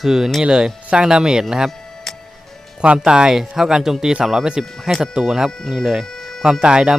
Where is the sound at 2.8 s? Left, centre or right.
Centre.